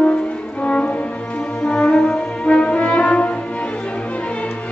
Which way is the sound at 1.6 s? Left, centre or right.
Left.